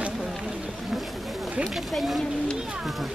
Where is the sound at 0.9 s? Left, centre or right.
Centre.